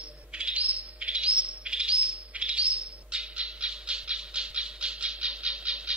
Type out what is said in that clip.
(no speech)